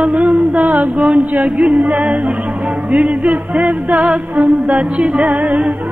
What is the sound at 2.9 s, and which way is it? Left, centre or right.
Music, right.